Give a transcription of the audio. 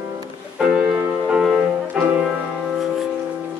(no speech)